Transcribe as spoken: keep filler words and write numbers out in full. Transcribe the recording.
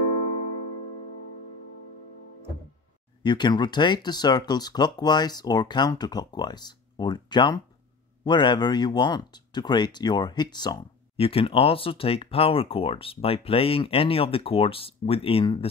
You can rotate the circles clockwise or counterclockwise, or jump wherever you want to create your hit song. You can also take power chords by playing any of the chords within the